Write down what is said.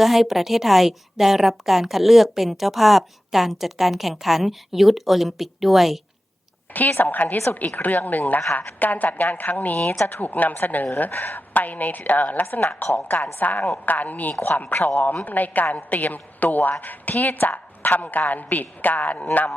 อให้ประเทศไทยได้รับการคัดเลือกเป็นเจ้าภาพการจัดการแข่งขันยูธโอลิมปิกด้วย ที่สำคัญที่สุดอีกเรื่องหนึ่งนะคะ การจัดงานครั้งนี้จะถูกนำเสนอไปในลักษณะของการสร้างการมีความพร้อมในการเตรียมตัวที่จะทำการ bid การนำ